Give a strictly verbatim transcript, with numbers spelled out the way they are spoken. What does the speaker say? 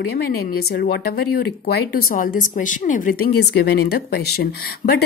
And N A C L, whatever you require to solve this question, everything is given in the question. But